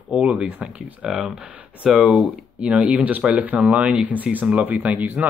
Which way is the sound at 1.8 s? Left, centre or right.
Centre.